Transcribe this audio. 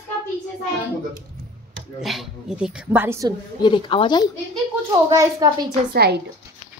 ये देख बारिश सुन, ये देख आवाज आई। दीदी कुछ होगा इसका पीछे साइड।